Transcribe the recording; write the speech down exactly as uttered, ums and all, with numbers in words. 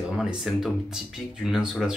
C'est vraiment les symptômes typiques d'une insolation.